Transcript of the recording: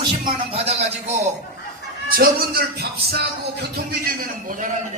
50만 원 받아가지고 저분들 밥 사고 교통비 주면 모자랍니다.